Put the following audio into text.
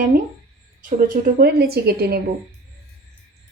আমি ছোট ছোট করে লেচি কেটে নেব।